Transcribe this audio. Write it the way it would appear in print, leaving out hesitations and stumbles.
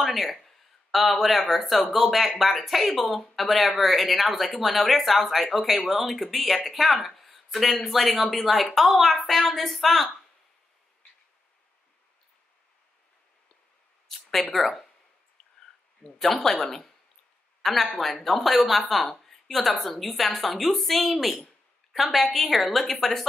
In there, whatever. So go back by the table or whatever. And then I was like, it wasn't over there. So I was like, okay, well, it only could be at the counter. So then this lady gonna be like, oh, I found this phone. Baby girl, don't play with me. I'm not the one. Don't play with my phone. You gonna talk to some, you found this phone. You seen me come back in here looking for this phone.